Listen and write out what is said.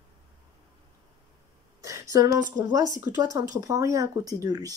Seulement, ce qu'on voit, c'est que toi, tu n'entreprends rien à côté de lui.